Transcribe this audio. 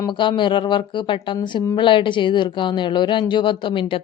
നമുക്ക് ആ mirror work പെട്ടെന്ന് സിമ്പിളായിട്ട് ചെയ്ത് തീർക്കാവുന്നേ ഉള്ളൂ. ഒരു 5-10 മിനിറ്റ്.